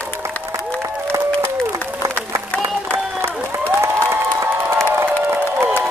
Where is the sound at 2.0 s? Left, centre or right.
Left.